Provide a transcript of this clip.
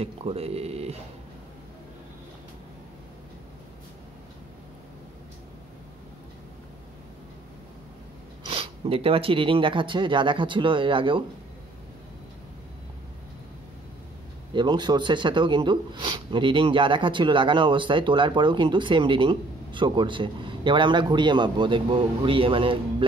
করে দেখতে পাচ্ছি রিডিং দেখাচ্ছে যা দেখাচ্ছিল এর আগেও, এবং সোর্সের সাথেও কিন্তু রিডিং যা দেখাচ্ছিল লাগানো অবস্থায়, তোলার পরেও কিন্তু same reading show করছে। এবার আমরা ঘুরিয়ে মাপবো, দেখবো ঘুরিয়ে মানে।